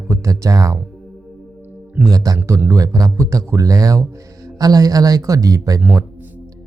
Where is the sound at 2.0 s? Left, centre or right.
Right.